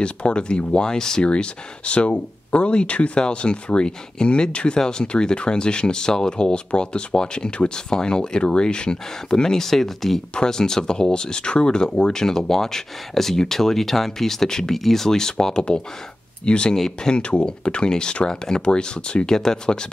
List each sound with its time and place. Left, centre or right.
0.0 s speech: left
1.2 s speech: left; by 10.2 s centre
10.3 s speech: centre
16.7 s speech: centre